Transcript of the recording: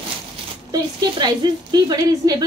तो इसके प्राइसेस भी बड़े रीजनेबल।